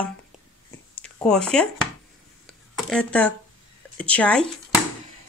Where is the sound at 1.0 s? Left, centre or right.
Centre.